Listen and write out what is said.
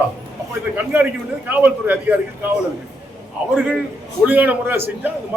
அப்ப இதை கண்காணிக்க வேண்டியது காவல்துறை அதிகாரிகள், காவலர்கள். அவர்கள் ஒழுங்கான முறையில் செஞ்சா இந்த.